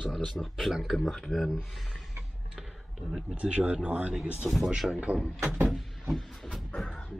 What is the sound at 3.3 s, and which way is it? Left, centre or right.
Speech, right.